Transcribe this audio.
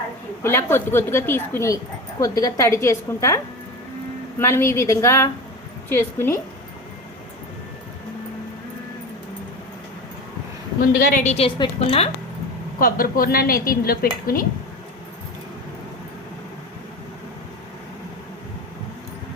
ఇలా కొద్ది కొద్దిగా తీసుకుని కొద్దిగా తడి చేసుకుంటా మనం ఈ విధంగా చేసుకుని ముందుగా రెడీ చేసి పెట్టుకున్న కొబ్బరి పూర్ణాన్ని అయితే ఇందులో పెట్టుకుని.